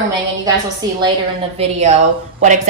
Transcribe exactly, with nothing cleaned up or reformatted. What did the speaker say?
And you guys will see later in the video what exactly.